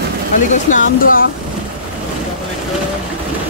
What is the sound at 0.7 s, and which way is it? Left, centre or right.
Speech, left.